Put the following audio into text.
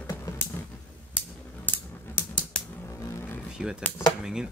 A few attacks coming in.